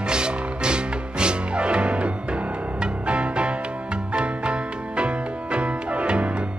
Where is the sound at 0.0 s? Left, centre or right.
Right.